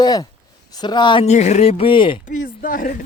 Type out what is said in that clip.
Срані гриби. Пізда гриби.